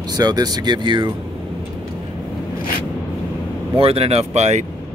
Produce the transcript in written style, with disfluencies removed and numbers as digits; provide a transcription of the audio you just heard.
So this will give you more than enough bite.